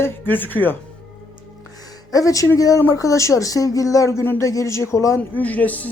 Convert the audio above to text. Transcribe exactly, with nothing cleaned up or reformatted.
Gözüküyor. Evet, şimdi gelelim arkadaşlar, Sevgililer Günü'nde gelecek olan ücretsiz.